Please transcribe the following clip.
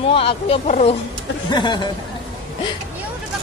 Aku ya perlu.